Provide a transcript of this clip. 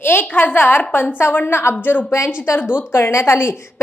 1055 अब्ज रुपयांची तरतूद करण्यात आली.